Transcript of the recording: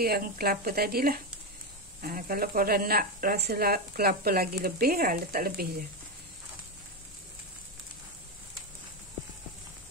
Yang kelapa tadilah. Kalau korang nak rasa kelapa lagi lebih, letak lebih je.